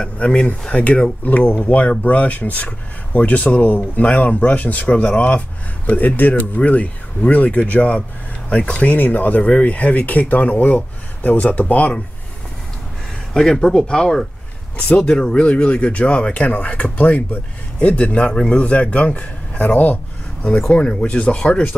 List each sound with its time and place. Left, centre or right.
0.0 s speech: centre
5.9 s speech: left
13.3 s speech: centre